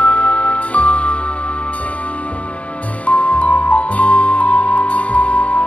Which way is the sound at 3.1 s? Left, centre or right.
Left.